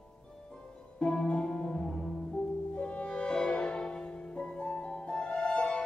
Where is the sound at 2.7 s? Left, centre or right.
Left.